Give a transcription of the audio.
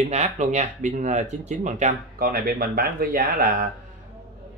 Pin áp luôn nha, pin 99%. Con này bên mình bán với giá là